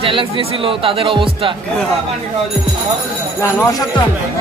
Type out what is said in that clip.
Challenge নিয়েছিল, তাদের অবস্থা। না, নওশাদ।